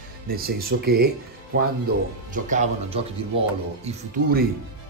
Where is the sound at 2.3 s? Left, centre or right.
Centre.